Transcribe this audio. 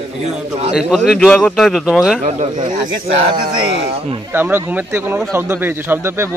এই প্রতিদিন জোগাড় করতে হয় তো তোমাকে? তা আমরা ঘুমের থেকে কোনো রকম শব্দ পেয়েছি, শব্দ পেয়ে।